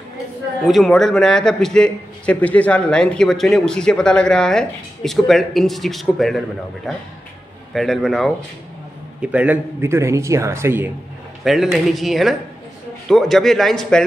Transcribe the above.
वो जो मॉडल बनाया था पिछले से पिछले साल 9th के बच्चों ने, उसी से पता लग रहा है। इसको इन स्टिक्स को पैरेलल बनाओ बेटा, पैरेलल बनाओ। ये पैरेलल भी तो रहनी चाहिए, हाँ सही है, पैरेलल रहनी चाहिए, है ना। तो जब ये लाइंस पैरेलल